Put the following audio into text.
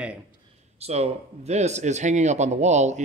So this is hanging up on the wall.